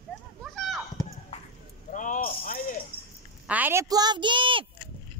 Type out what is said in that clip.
Браво, айде! Айде, Пловдив!